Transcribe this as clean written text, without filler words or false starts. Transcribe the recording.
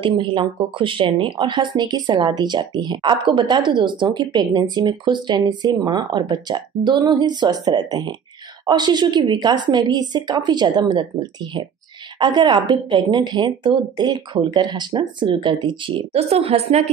महिलाओं को खुश रहने और हंसने की सलाह दी जाती है। आपको बता दूं दोस्तों कि प्रेगनेंसी में खुश रहने से माँ और बच्चा दोनों ही स्वस्थ रहते हैं और शिशु के विकास में भी इससे काफी ज्यादा मदद मिलती है। अगर आप भी प्रेग्नेंट हैं तो दिल खोलकर हंसना शुरू कर दीजिए। दोस्तों, हंसना।